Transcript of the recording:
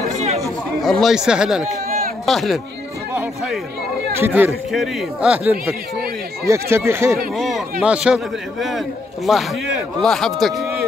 الله يسهل لك. أهلا. صباح الخير. كي داير؟ كريم. أهلا بك. ياك انت بخير؟ ناشط. الله يحفظك.